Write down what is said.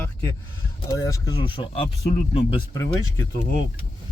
Яхті. Але я ж кажу, що абсолютно без привички, того.